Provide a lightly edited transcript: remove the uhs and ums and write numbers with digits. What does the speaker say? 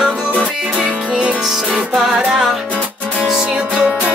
B.B. King sem parar. Sinto.